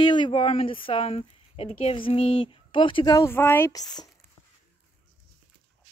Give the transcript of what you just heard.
Really warm in the sun. It gives me Portugal vibes.